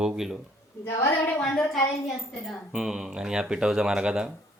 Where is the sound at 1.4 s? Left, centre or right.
Centre.